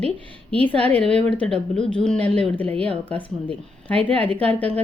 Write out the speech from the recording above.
ఈసారి 20 విడత డబ్బులు జూన్ నెలలో విడుదలయ్యే అవకాశం ఉంది. అయితే అధికారికంగా